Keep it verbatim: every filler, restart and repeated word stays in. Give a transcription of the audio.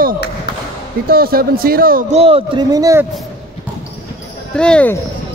Ito, seven zero. Good. three minutes. three.